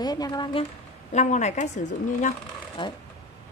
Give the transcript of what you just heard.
Hết nha các bác nhé. 5 con này cách sử dụng như nhau. Đấy.